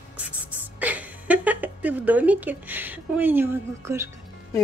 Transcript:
Ты в домике? Ой, не могу, кошка.